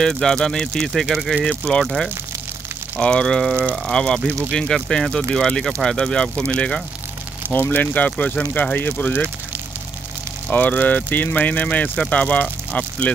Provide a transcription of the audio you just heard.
ज़्यादा नहीं, 30 एकड़ का ये प्लॉट है और आप अभी बुकिंग करते हैं तो दिवाली का फ़ायदा भी आपको मिलेगा। होमलैंड कॉरपोरेशन का है ये प्रोजेक्ट और 3 महीने में इसका ताबा आप ले।